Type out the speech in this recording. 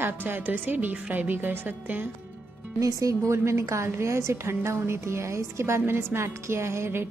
आप चाहे तो इसे डीप फ्राई भी कर सकते हैं। मैंने इसे एक बोल में निकाल लिया है, इसे ठंडा होने दिया है। इसके बाद मैंने इसमें ऐड किया है रेड।